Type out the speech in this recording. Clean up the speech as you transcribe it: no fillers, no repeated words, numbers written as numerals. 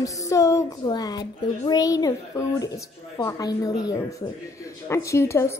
I'm so glad the reign of food is finally over. Aren't you, Toast?